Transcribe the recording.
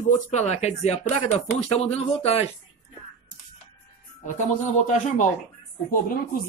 Volts para lá. Quer dizer, a placa da fonte está mandando voltagem. Ela está mandando voltagem normal. O problema é que os